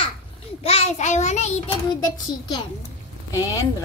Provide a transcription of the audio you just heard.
Guys, I wanna eat it with the chicken. And